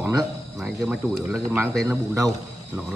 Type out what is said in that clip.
Nữa. Đấy, chứ mà chủ yếu là cái mang tên là bún đậu. Nó.